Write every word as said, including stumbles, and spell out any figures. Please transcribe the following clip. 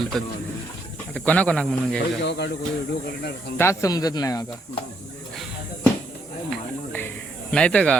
आता कोणा कोणाक म्हणून घ्यायचं? केव्हा काढू, व्हिडिओ करणार. ताच समजत नाही माका. नाही तर का.